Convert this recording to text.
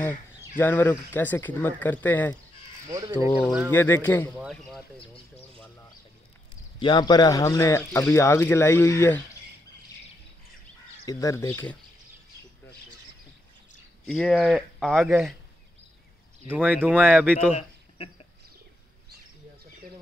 हैं, जानवरों की कैसे खिदमत करते हैं। तो ये देखें, यहाँ पर हमने अभी आग जलाई हुई है। इधर देखें, ये आग है, धुआं ही धुआं है अभी तो।